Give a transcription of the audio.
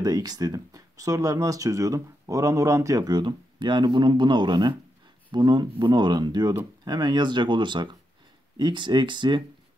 Da x dedim. Bu soruları nasıl çözüyordum? Oran orantı yapıyordum. Yani bunun buna oranı, bunun buna oranı diyordum. Hemen yazacak olursak x eksi